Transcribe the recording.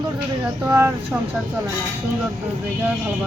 সৌন্দর্য দেখে তো আর সংসার চলে না, সৌন্দর্য দেখে ভালোবাসা।